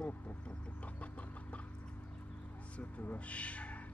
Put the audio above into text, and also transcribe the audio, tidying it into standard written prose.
Cette vache.